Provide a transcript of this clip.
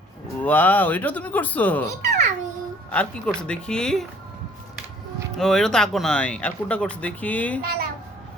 Wow, এটা তুমি করছো? এটা আমি। আর কি করছো দেখি? ও, এটা তো আঁকো নাই। আর কোনটা করছো দেখি? দাঁড়াও।